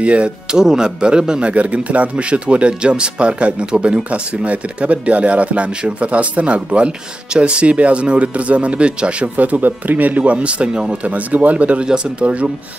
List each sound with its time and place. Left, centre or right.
0.0 s speech: right
0.6 s speech: centre
1.5 s speech: right
9.4 s speech: right
11.1 s speech: right
11.8 s speech: right